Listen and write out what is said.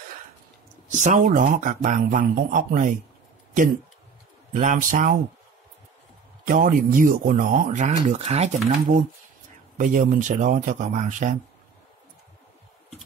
Sau đó các bạn vặn con ốc này chỉnh làm sao cho điểm giữa của nó ra được 2.5V. Bây giờ mình sẽ đo cho các bạn xem.